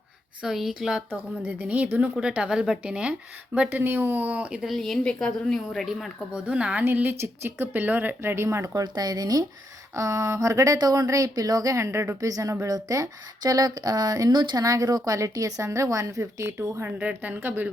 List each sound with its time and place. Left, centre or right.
0.4 s a woman's voice: centre
1.4 s a woman's voice: right
3.7 s speech: right
4.6 s a woman's voice: centre
5.8 s a woman's voice: centre
6.3 s a woman's voice: centre
6.8 s speech: right
8.8 s a woman's voice: right
9.9 s speech: right
10.8 s a woman's voice: right
14.6 s speech: right